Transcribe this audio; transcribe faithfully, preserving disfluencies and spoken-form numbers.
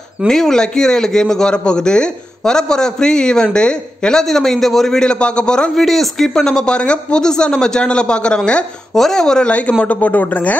New lucky Royal கேமுக்கு வரப்போகுது. வரப்போகிற ஃப்ரீ ஈவெண்ட்டு எல்லாத்தையும் நம்ம இந்த ஒரு வீடியோவில் பார்க்க போகிறோம். வீடியோ ஸ்கிப் பண்ணாம பாருங்கள். புதுசாக நம்ம சேனலை பார்க்குறவங்க ஒரே ஒரு லைக் மட்டும் போட்டு விட்ருங்க.